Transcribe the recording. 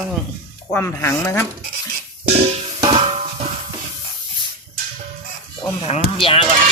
คว่ำถังนะครับ คว่ำถังน้ำยาก่อน